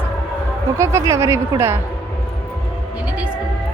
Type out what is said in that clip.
ఒక్కొక్క ఫ్లవర్ ఇవి కూడా. ఎన్ని తీసుకున్నావు?